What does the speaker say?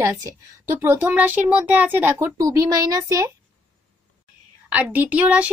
আছে। তো প্রথম রাশির মধ্যে আছে দেখো 2b minus এ, আর দ্বিতীয় রাশির